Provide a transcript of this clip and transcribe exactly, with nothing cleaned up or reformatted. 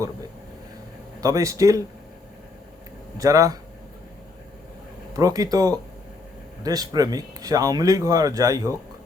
করবে। তবে স্টিল যারা প্রকৃত দেশপ্রেমিক, সে আওয়ামী লীগ হওয়ার যাই হোক।